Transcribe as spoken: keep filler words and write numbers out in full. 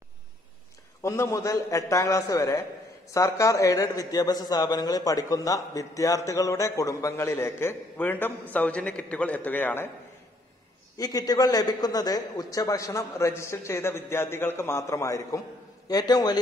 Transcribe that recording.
ഒന്ന് മുതൽ എട്ടാം ക്ലാസ് വരെ സർക്കാർ എയ്ഡഡ് വിദ്യാഭ്യാസ സ്ഥാപനങ്ങളിൽ പഠിക്കുന്ന വിദ്യാർത്ഥികളുടെ കുടുംബങ്ങളിലേക്ക് വീണ്ടും സൗജന്യ കിറ്റുകൾ എത്തുകയാണ്. ഈ കിറ്റുകൾ ലഭിക്കുന്നത് ഉച്ചഭക്ഷണം രജിസ്റ്റർ ചെയ്ത വിദ്യാർത്ഥികൾക്ക് മാത്രമായിരിക്കും. ഏറ്റവും വലിയ